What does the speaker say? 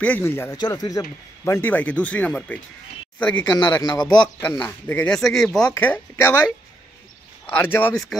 Page मिल जाता है। चलो फिर से बंटी भाई की दूसरी नंबर पेज। इस तरह की कन्ना रखना होगा, बॉक कन्ना। देखिए जैसे कि बॉक है क्या भाई, और जब आप इस